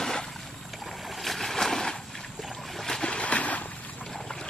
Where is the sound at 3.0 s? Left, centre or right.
Left.